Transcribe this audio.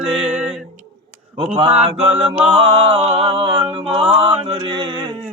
ও পাগল মন মন রে।